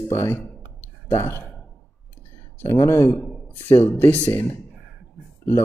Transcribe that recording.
By that. So I'm going to fill this in.